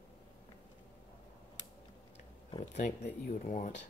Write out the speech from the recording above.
I would think that you would want